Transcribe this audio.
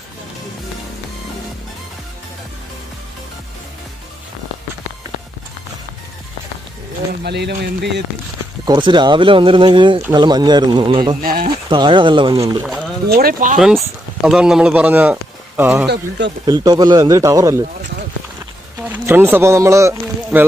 കുറച്ച് രാവിലെ വന്നിരുന്നെങ്കിൽ നല്ല മഞ്ഞായിരുന്നു കേട്ടോ. താഴെ നല്ല മഞ്ഞുണ്ട് ഫ്രണ്ട്സ്. അതാണ് നമ്മൾ പറഞ്ഞ ഹിൽ ടോപ്പ് അല്ലേ, എന്തൊരു ടവർ അല്ലേ ഫ്രണ്ട്സ്. അപ്പോൾ നമ്മള്.